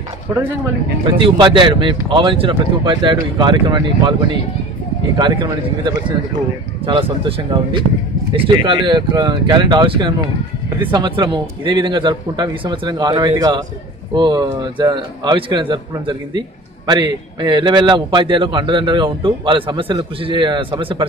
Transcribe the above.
ప్రతి ఉపాధ్యాయుడు, మేము ఆహ్వానించిన ప్రతి ఉపాధ్యాయుడు ఈ కార్యక్రమాన్ని పాల్గొని ఈ కార్యక్రమాన్ని జీవితపరిచినందుకు చాలా సంతోషంగా ఉంది. ఎస్టీ క్యాలెండర్ ఆవిష్కరణను ప్రతి సంవత్సరము ఇదే విధంగా జరుపుకుంటాం. ఈ సంవత్సరం ఆనవాయితీగా ఆవిష్కరణ జరుపుకోవడం జరిగింది. మరి ఎల్లవెల్ల ఉపాధ్యాయులకు అండదండలుగా ఉంటూ వాళ్ళ సమస్యలను సమస్య.